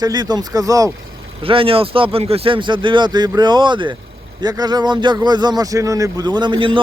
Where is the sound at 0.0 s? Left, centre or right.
Centre.